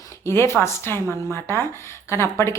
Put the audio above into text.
ఇదే first time అనమాట. కానీ అప్పటికి.